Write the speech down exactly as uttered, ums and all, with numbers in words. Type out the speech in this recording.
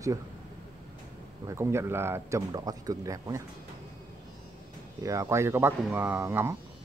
Chưa? Phải công nhận là trầm đỏ thì cực đẹp quá nhá. Thì à, quay cho các bác cùng à, ngắm.